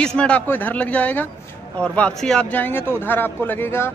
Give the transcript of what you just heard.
20 minute आपको इधर लग जाएगा और वापसी आप जाएंगे तो उधर आपको लगेगा।